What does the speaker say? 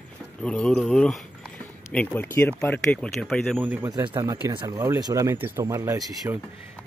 Duro, duro, duro. En cualquier parque, cualquier país del mundo encuentras estas máquinas saludables. Solamente es tomar la decisión.